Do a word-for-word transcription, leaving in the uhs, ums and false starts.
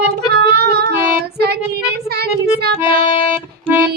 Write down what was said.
ভা সা নি রে সা নি সা পা।